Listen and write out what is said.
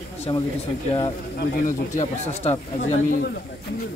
শ্যামলজ্যোতি শইকীয়া দুজনে যুটীয়া প্ৰচেষ্টাত আজি আমি।